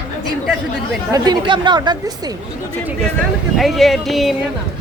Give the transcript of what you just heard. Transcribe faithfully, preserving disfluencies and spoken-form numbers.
ডিমটা শুধু দিবেন। ডিম কি আমরা অর্ডার দিচ্ছি? আচ্ছা, ঠিক আছে। এই যে ডিম।